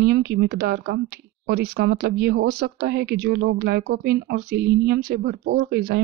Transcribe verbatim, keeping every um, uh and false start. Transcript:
की मिकदार कम थी। और इसका मतलब ये हो सकता है कि जो लोग लाइकोपिन और सेलेनियम से भरपूर ग़िज़ाएँ।